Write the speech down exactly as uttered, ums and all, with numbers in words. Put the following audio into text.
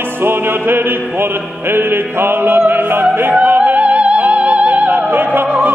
Sogno del cuore e le calo della checa, e le calo della checa.